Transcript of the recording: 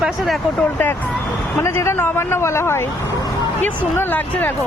পাশে দেখো toll tax, মানে যেটা নবান্ন বলা হয়, কি সুন্দর লাগছে দেখো।